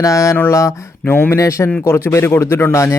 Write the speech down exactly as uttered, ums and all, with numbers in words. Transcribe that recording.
ആകാനുള്ള നോമിനേഷൻ കുറച്ച് പേര് കൊടുത്തിട്ടുണ്ടാഞ്ഞേ.